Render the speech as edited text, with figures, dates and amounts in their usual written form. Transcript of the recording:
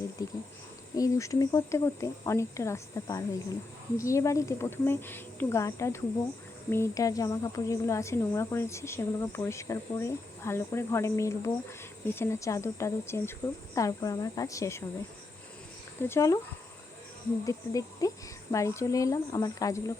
দিকে। এই দুষ্টুমি করতে করতে অনেকটা রাস্তা পার হয়ে গেল। গিয়ে বাড়িতে প্রথমে একটু গাটা ধুবো, মেয়েটার জামা কাপড় যেগুলো আছে নোংরা করেছে সেগুলোকে পরিষ্কার করে ভালো করে ঘরে মেলবো, বিছানার চাদর টাদর চেঞ্জ করবো, তারপর আমার কাজ শেষ হবে। তো চলো দেখতে দেখতে বাড়ি চলে এলাম। আমার কাজগুলো।